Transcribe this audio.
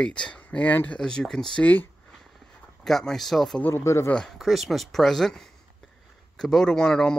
And as you can see, got myself a little bit of a Christmas present. Kubota wanted almost